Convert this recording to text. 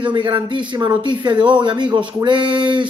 Mi grandísima noticia de hoy, amigos culés.